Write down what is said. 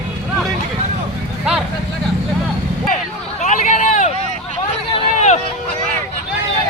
3ంటికి.